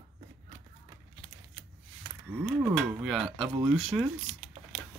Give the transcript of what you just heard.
Ooh, we got Evolutions.